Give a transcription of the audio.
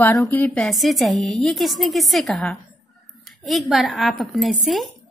गुब्बारों के लिए पैसे चाहिए, ये किसने किससे कहा? एक बार आप अपने से।